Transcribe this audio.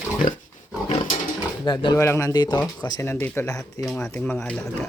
Dalawa lang nandito kasi nandito lahat yung ating mga alaga.